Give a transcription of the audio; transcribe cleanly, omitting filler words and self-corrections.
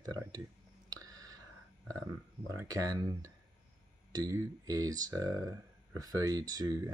That I do. What I can do is refer you to